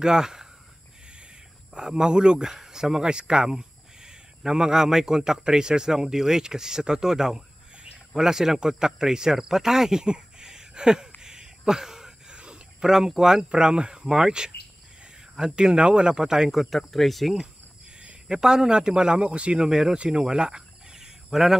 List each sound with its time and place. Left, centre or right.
0.0 s speech: centre
1.7 s speech: centre
11.1 s a sound: centre
12.8 s speech: centre
16.5 s speech: centre
18.4 s speech: centre
20.0 s cricket: right
21.3 s speech: centre